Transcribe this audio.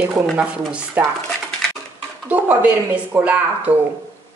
Con una frusta. Dopo aver mescolato.